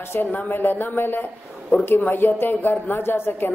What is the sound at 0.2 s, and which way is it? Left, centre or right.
A woman's voice, left.